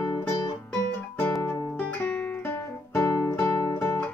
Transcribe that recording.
(no speech)